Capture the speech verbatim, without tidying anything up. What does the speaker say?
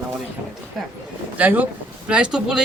আমার এখানে, ঠিক না? যাই হোক, প্রাইস তো বলে।